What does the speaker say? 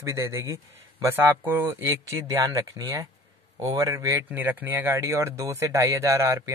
भी दे देगी। बस आपको एक चीज़ ध्यान रखनी है, ओवर वेट नहीं रखनी है गाड़ी, और 2 से 2,500 RPM।